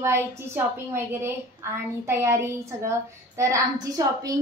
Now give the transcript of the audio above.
दिवाळीची शॉपिंग वगैरे आणि तयारी सगळं. तर आमची शॉपिंग.